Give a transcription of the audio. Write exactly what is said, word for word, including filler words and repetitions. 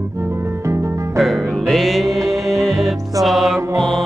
Her lips are warm.